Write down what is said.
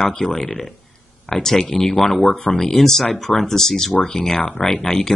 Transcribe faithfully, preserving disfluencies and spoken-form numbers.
Calculated it. I take, and you want to work from the inside parentheses working out, right? Now you can